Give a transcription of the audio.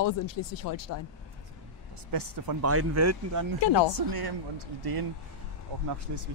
Hause in Schleswig-Holstein. Das Beste von beiden Welten dann mitzunehmen und Ideen auch nach Schleswig.